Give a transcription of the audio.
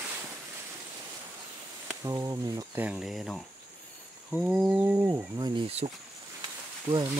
ໂອ້ ມີໝາກແຕງເດ້ເນາະ. ໂອ້ ໜ່ວຍນີ້ສຸກເປື່ອຍໝ